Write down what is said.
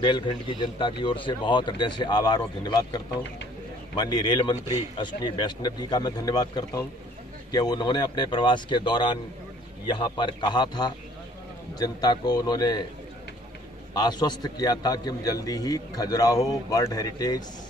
बुंदेलखंड की जनता की ओर से बहुत हृदय से आभार और धन्यवाद करता हूं। माननीय रेल मंत्री अश्विनी वैष्णव जी का मैं धन्यवाद करता हूं कि उन्होंने अपने प्रवास के दौरान यहां पर कहा था, जनता को उन्होंने आश्वस्त किया था कि हम जल्दी ही खजुराहो वर्ल्ड हेरिटेज।